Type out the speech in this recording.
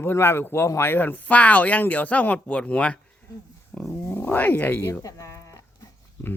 เพิ่นว่าไปขัวหอยเพิ่นฟ้าวอย่างเดียวเศร้าหอดปวดหัว โอ้ยยายอิ๋ว เสียสละ